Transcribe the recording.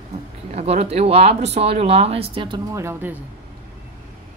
Aqui. Agora eu abro, só olho lá, mas tento não olhar o desenho.